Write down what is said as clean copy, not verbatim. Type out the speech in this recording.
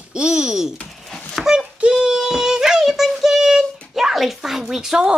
Funkin! Hi, Funkin! You're only 5 weeks old.